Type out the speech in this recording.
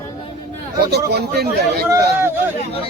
কত কন্টেন্ট দেয় একটা।